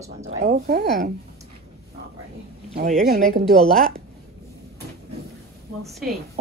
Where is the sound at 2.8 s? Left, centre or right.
Right.